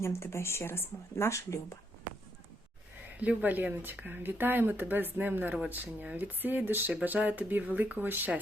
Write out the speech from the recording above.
Тебе ще раз, наша Люба. Люба Леночка, вітаємо тебе з днем народження. Від всієї душі бажаю тобі великого щастя.